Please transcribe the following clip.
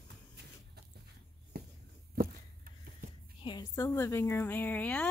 Here's the living room area.